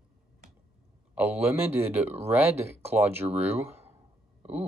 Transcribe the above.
A limited red Claude Giroux. Ooh.